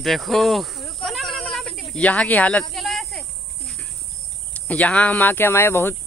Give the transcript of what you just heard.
देखो यहाँ की हालत, यहाँ हम आके हमारे बहुत।